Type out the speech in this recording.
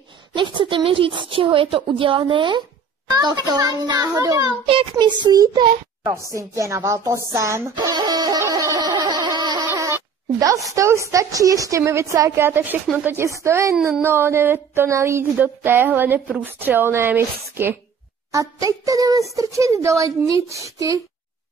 Nechcete mi říct, z čeho je to udělané? To ani náhodou. Jak myslíte? Prosím tě, naval to sem. Dost, to už stačí, ještě mi vycákáte všechno to těsto ven, no jdeme to nalít do téhle neprůstřelné misky. A teď to jdeme strčit do ledničky.